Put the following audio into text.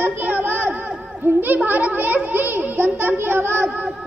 की आवाज, हिंदी भारत देश की जनता की आवाज।